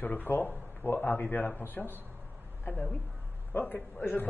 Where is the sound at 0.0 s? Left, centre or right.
Left.